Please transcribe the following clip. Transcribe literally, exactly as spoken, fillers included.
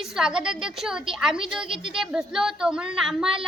स्वागताध्यक्ष होती. आम्ही दोघे तिथे बसलो होतो, म्हणून आम्हाला.